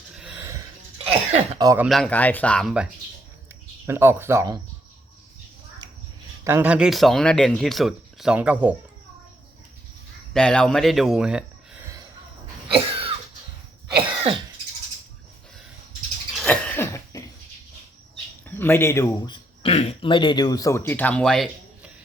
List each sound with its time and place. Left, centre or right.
0.2 s gasp: centre
0.9 s cough: right
1.9 s speech: centre
3.8 s speech: centre
6.4 s speech: centre
10.3 s speech: centre
12.7 s a sound: right
16.3 s cough: centre
18.4 s speech: centre